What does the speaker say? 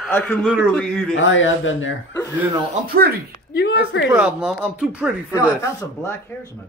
I can literally eat it. Oh, yeah, I've been there. You know, I'm pretty. You are pretty. That's the problem. I'm too pretty for this. I found some black hairs in my